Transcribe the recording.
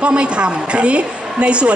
ก็ไม่ทำทีนี้ในส่วน